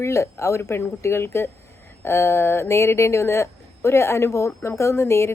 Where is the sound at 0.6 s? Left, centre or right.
Left.